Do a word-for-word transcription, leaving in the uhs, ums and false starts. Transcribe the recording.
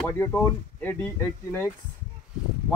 Audiotone A D eighteen X.